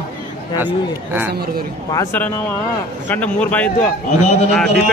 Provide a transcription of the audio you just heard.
ಪಾಸರ ನಾವು ಅಖಂಡ 3 ಬಾಯಿ ಇದ್ದು.